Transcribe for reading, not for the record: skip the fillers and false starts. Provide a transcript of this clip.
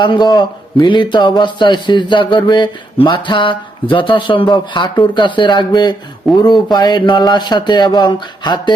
মিলিত অবস্থায় সিজদা করবে। মাথা যথাসম্ভব হাঁটুর কাছে রাখবে, উরু পায়ের নলার সাথে এবং হাতে।